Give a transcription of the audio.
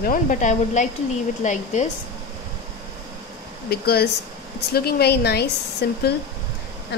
But I would like to leave it like this because it's looking very nice, simple, and